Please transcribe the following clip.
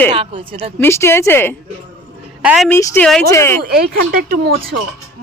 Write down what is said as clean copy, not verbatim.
মিষ্টি হয়েছে? হ্যাঁ, মিষ্টি হয়েছে। এইখানটা একটু মোছো।